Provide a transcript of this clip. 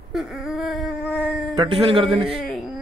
Practice पनि गर्दैनस्?